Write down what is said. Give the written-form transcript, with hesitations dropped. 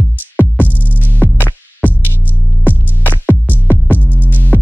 (no speech)